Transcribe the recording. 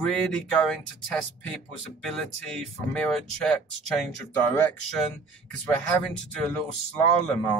Really going to test people's ability for mirror checks, change of direction, because we're having to do a little slalom,